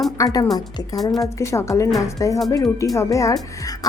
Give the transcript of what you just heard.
আটা মাখতে, কারণ আজকে সকালের নাস্তায় হবে রুটি হবে আর।